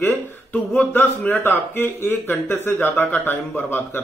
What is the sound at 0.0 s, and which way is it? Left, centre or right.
Speech, left.